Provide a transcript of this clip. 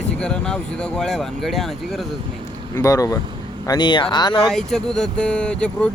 लसीकरण, औषधं, गोळ्या, भानगडी आणायची गरजच नाही. बरोबर. आणि कारण आईच्या दुधात जे प्रोटीन.